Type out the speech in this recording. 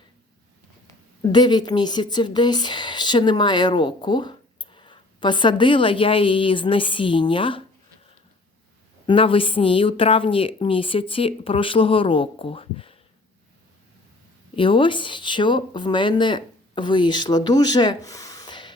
9 місяців десь, ще немає року. Посадила я її з насіння навесні, у травні місяці прошлого року. І ось що в мене вийшло. Дуже